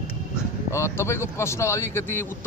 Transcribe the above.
तपाईँको प्रश्न अलिकति उत्तर।